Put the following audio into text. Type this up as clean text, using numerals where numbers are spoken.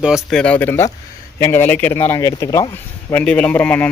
தோஸ்து ஏதாவது இருந்தால் எங்கள் விலைக்கு இருந்தால் நாங்கள் எடுத்துக்கிறோம். வண்டி விளம்பரம் பண்ணணும்.